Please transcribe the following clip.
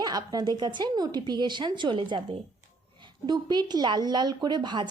আপনাদের কাছে নোটিফিকেশান চলে যাবে। দুপিট লাল লাল করে ভাজা।